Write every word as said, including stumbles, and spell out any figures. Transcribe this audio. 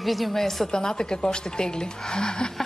Видиме сатаната какво ще тегли.